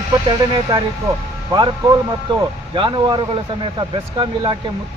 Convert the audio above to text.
22ನೇ ತಾರೀಕು ಬಾರ್ಕೋಲ್ ಮತ್ತು ಜಾನುವಾರುಗಳ ಸಮೇತ ಬೆಸ್ಕಾಂ ಇಲಾಖೆ.